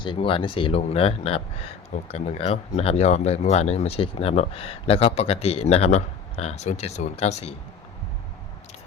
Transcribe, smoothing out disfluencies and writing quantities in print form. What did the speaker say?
เช็คเมื่อวานนี้4ลงนะครับ6กับ1เอ้านะครับยอมเลยเมื่อวานนี้มาเช็คนะครับเนาะแล้วก็ปกตินะครับเนาะ07094